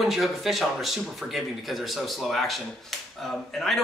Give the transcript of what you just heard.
Once you hook a fish on, they're super forgiving because they're so slow action. And I don't